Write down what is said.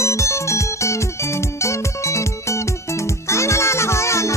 Kaing'alal.